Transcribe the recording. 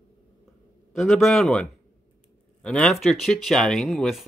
than the brown one. And after chit-chatting with